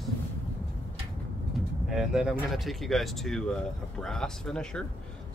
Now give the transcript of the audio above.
And then I'm going to take you guys to a brass finisher.